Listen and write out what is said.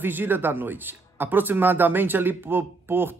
Vigília da noite, aproximadamente ali por